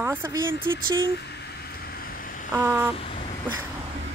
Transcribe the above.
Philosophy and teaching.